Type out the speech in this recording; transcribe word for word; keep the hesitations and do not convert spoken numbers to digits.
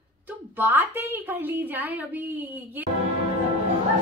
तो बातें ही कर ली जाए अभी ये।